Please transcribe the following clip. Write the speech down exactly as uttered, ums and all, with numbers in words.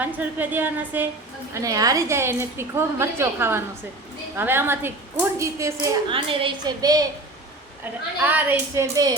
પાંચસો રૂપિયા દેવાના છે અને હારી જાય એને તીખો મરચો ખાવાનો છે. હવે આમાંથી કોણ જીતે છે? આને રહી છે બે અને આ રહી છે બે.